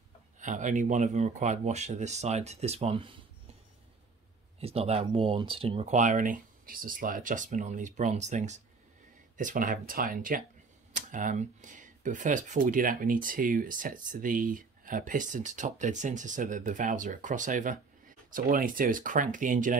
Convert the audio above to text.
Only one of them required washer this side. This one is not that worn, so didn't require any. Just a slight adjustment on these bronze things. This one I haven't tightened yet. But first, before we do that, we need to set the piston to top dead center so that the valves are at crossover. So all I need to do is crank the engine.